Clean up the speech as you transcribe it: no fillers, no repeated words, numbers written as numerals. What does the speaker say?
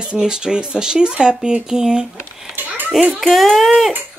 Sesame Street, so she's happy again. It's good.